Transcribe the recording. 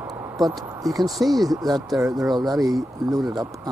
But you can see that they're already loaded up.